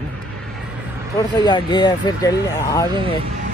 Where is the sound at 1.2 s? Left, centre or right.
Centre.